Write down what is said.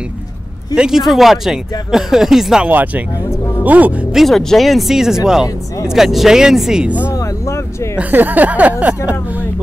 Thank you for watching. He's not watching. Right, Ooh, these are JNCs as well. It's got JNCs. Oh, I love JNCs. All right, let's get out of the way.